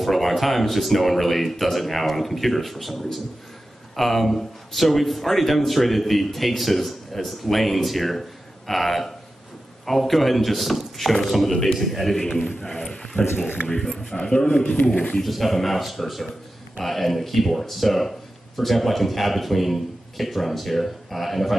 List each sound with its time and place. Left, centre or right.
0.0 s speech: centre
12.7 s a sound: centre
13.7 s a man's voice: centre
14.8 s a man's voice: left
15.2 s speech: centre